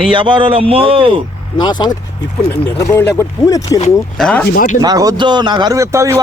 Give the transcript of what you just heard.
నీ వ్యవహారాలు అమ్ము. నా సంగతి ఇప్పుడు నన్ను నిద్రపోయి లేకపోతే పూలు ఎత్తుకెళ్ళు. ఆ? ఈ మాటలు నాకు వద్దు, నాకు అరువు ఇస్తావు.